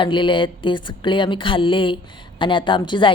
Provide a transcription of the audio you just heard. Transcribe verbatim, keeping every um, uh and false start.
आणलेले आहेत, ते सगळे आम्ही खाल्ले आणि आता आमची जाय.